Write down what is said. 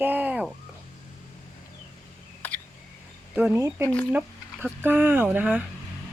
ก้ว ตัวนี้เป็นนพเก้านะคะ